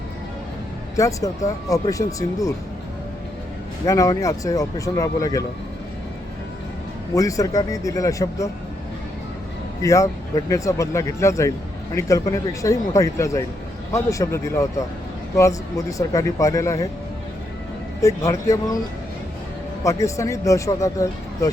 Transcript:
त्याचकरता operation सिंदूर या नावाने आजचं हे ऑपरेशन राबवलं गेलं. मोदी सरकारने दिलेला शब्द की ह्या घटनेचा बदला घेतला जाईल आणि कल्पनेपेक्षाही मोठा घेतला जाईल, हा जो शब्द दिला होता तो आज मोदी सरकारने पाळलेला आहे. एक भारतीय म्हणून पाकिस्तानी दहशतवादाच्या.